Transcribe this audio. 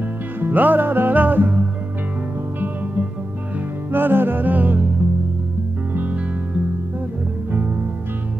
La, la, la, la. La, la, la, la.